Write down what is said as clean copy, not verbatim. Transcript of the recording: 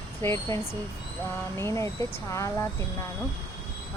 Slate pencil నేనైతే చాలా తిన్నాను.